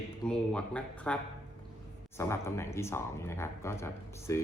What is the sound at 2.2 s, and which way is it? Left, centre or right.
Speech, centre.